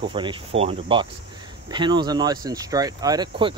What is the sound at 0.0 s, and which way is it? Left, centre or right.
Speech, right.